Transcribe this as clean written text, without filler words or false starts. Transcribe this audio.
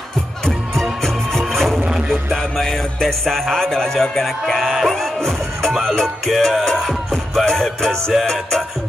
Olha o tamanho dessa raba, ela joga na cara. Maloqueira, vai representa.